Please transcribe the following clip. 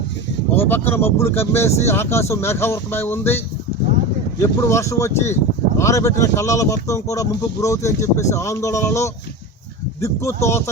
ఒక పక్కన మబ్బులు కమ్మేసి ఆకాశం మేఘావృతమై ఉంది. ఎప్పుడు వర్షం వచ్చి ఆరబెట్టిన కళ్ళాల మొత్తం కూడా ముంపుకు గురవుతాయి అని చెప్పేసి ఆందోళనలో దిక్కు తోచ.